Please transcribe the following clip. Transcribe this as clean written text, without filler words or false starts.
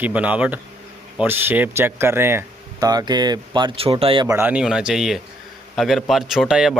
की बनावट और शेप चेक कर रहे हैं ताकि पर छोटा या बड़ा नहीं होना चाहिए। अगर पर छोटा या।